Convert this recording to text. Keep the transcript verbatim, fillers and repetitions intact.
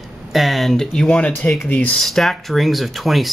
And you want to take these stacked rings of twenty.